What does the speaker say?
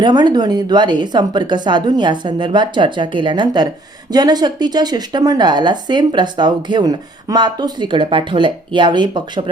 भ्रमणध्वनीद्वारे संपर्क साधून या संदर्भात चर्चा केल्यानंतर जनशक्तीच्या शिष्टमंडळाला सेम प्रस्ताव घेऊन मातोश्रीकडे पाठवले. यावेळी पक्ष.